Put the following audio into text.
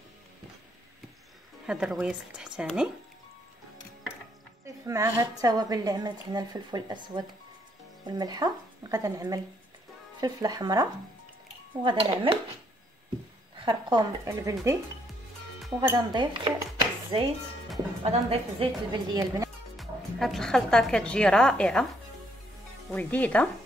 هاد الرويس التحتاني. نضيف مع هاد التوابل اللي عملت هنا الفلفل الأسود والملحه، غادا نعمل فلفله حمراء، وغادا نعمل خرقوم البلدي، وغادا نضيف الزيت، غادا نضيف الزيت البلدية البنات. هاد الخلطة كتجي رائعة ولذيذه.